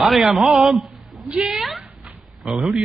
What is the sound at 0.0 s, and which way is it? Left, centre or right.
A man's voice, centre.